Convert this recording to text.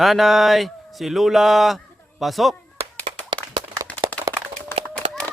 Nanay, si Lula, pasok.